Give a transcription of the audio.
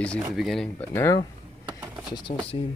Easy at the beginning, but now it just don't seem.